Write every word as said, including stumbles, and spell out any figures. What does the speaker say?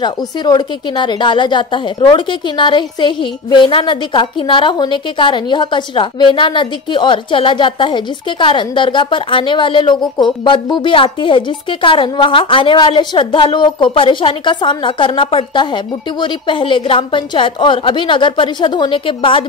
उसी रोड के किनारे डाला जाता है। रोड के किनारे से ही वेना नदी का किनारा होने के कारण यह कचरा वेना नदी की ओर चला जाता है, जिसके कारण दरगाह पर आने वाले लोगों को बदबू भी आती है, जिसके कारण वहां आने वाले श्रद्धालुओं को परेशानी का सामना करना पड़ता है। बुटीबोरी पहले ग्राम पंचायत और अभी नगर परिषद होने के बाद।